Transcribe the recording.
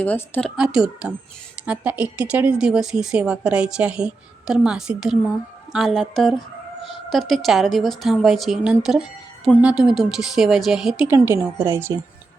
दिवस तर अतिउत्तम. आता 41 दिवस ही सेवा करायची आहे. तर मासिक धर्म आला तर ते 4 दिवस थांबवायची, नंतर पुन्हा तुम्ही तुमची सेवा जी आहे ती कंटिन्यू करायची.